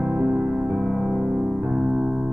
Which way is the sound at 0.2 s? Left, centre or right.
Right.